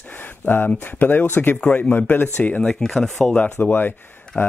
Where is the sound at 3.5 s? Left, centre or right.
Left.